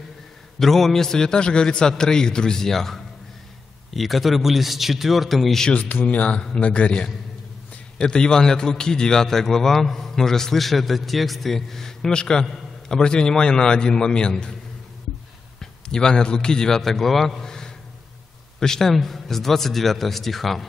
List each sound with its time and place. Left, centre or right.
0.6 s a man's voice: centre
6.0 s a man's voice: left
15.6 s a man's voice: centre